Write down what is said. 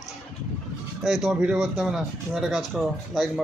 এই তোমার ভিডিও করতে হবে না, তুমি একটা কাজ করো, লাইট।